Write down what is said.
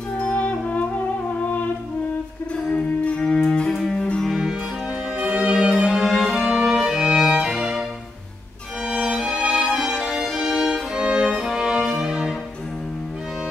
Sad with grief.